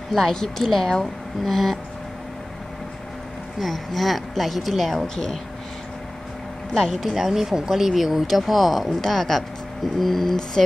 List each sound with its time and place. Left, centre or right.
0.1 s a woman's voice: centre
3.5 s speech: centre
5.0 s a woman's voice: centre
6.7 s speech: centre
7.1 s speech: centre